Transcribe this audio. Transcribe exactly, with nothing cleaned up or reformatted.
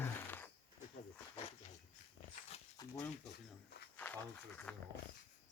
김보영도 그냥 과거 걸 그대로.